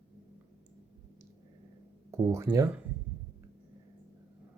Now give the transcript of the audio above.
Кухня.